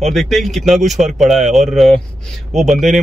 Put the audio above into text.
और देखते हैं कि कितना कुछ फर्क पड़ा है। और वो बंदे ने।